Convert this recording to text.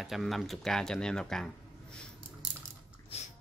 350k cho anh em nào cần.